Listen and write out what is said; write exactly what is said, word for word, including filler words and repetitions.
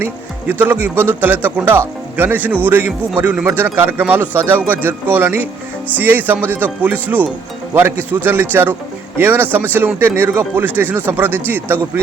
ఇతరులకు ఇబ్బందులు తలెత్తకుండా గణేషుని ఊరేగింపు మరియు నిమజ్జన కార్యక్రమాలు సజావుగా జరుపుకోవాలని సిఐ సంబంధిత పోలీసులు వారికి సూచనలు ఇచ్చారు. ఏవైనా సమస్యలు ఉంటే నేరుగా పోలీస్ స్టేషన్ సంప్రదించి తగు.